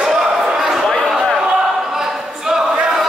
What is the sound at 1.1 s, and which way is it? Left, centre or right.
Slam, centre.